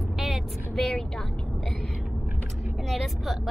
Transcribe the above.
And it's very dark in there. And they just put